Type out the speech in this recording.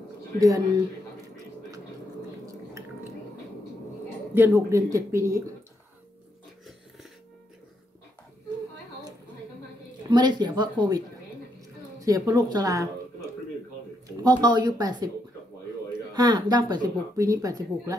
เดือน 6เดือน 7ปีนี้ ไม่ได้เสียเพราะโควิด เสียเพราะโรคชรา พ่อเขาอายุ85ย่าง86ปีนี้86แล้ว